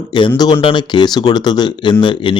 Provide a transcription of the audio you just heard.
എന്തുകൊണ്ടാണ് കേസ് കൊടുത്തത് എന്ന്.